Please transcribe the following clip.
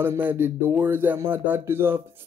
Automatic doors at my doctor's office.